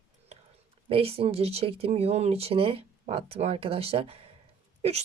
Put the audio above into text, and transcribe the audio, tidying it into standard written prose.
5 zincir çektim, yuvamın içine battım arkadaşlar. 3